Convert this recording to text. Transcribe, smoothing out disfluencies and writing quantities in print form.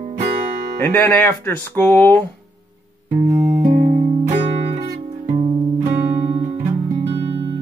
And then after school,